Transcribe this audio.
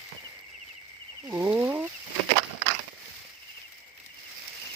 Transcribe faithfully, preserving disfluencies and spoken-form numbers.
โอ้